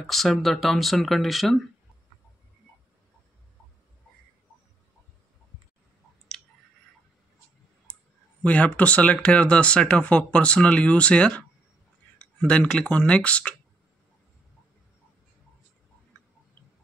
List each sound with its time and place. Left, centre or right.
0.0 s speech: centre
7.8 s speech: centre